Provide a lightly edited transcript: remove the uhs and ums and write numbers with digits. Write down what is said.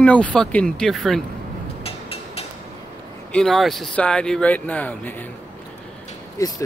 No fucking different in our society right now, man. It's the